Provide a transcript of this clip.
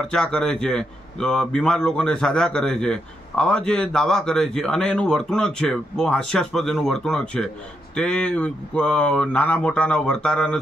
ચર્ચા કરે છે, બીમાર લોકોને સાજા કરે છે, આવા જે દાવા કરે છે અને એનું વર્તણૂક છે બહુ હાસ્યાસ્પદ એનું વર્તણૂક છે. તે નાના મોટાના વર્તારા નથી.